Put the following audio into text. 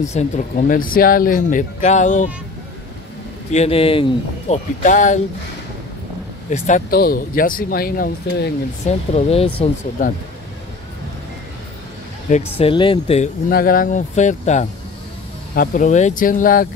Centros comerciales, mercado, tienen hospital, está todo. Ya se imaginan ustedes en el centro de Sonsonate. Excelente, una gran oferta. Aprovéchenla.